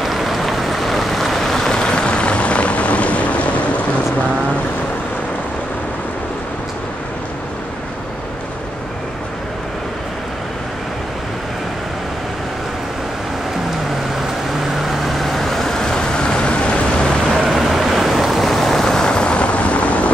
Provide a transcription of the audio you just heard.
Das war.